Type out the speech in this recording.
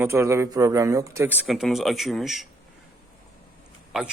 Motorda bir problem yok. Tek sıkıntımız aküymüş.